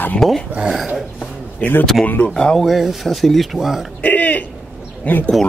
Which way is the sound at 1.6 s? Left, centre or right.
Left.